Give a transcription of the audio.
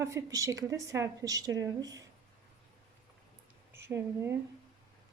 Hafif bir şekilde serpiştiriyoruz. Şöyle.